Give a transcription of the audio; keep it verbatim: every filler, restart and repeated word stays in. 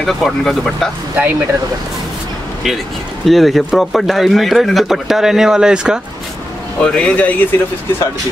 का कॉटन का दुपट्टा, ढाई मीटर दुपट्टा। ये देखिए, ये देखिए प्रॉपर ढाई मीटर दुपट्टा रहने वाला है इसका। और रेंज आएगी सिर्फ इसकी साढ़े तीन।